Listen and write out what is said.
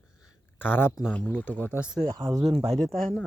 খারাপ না, মূলত কথা হচ্ছে হাজবেন্ড বাইরে থাকে না।